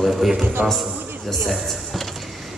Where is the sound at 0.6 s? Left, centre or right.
Right.